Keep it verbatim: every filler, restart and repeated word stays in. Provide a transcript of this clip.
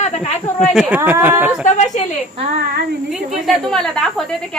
आता काय करू राहिले? तुम्ही नुसतं बसेले. हा, आम्ही तीन तीनदा तुम्हाला दाखवते ते.